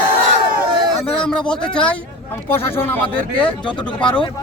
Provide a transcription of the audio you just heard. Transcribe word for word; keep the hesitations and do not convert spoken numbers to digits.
আমরা আমরা বলতে চাই, প্রশাসন আমাদেরকে যতটুকু পারুক।